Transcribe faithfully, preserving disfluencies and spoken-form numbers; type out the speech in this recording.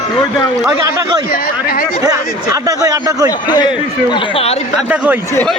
ওকে, আড্ডা কই? আড্ডা কই? আড্ডা কই? আড্ডা কই?